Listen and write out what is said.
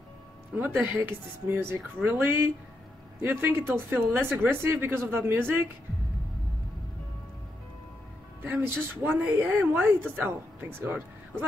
And what the heck is this music, really? Do you think it'll feel less aggressive because of that music? Damn, it's just 1 a.m. Why does... Oh, thanks God. I was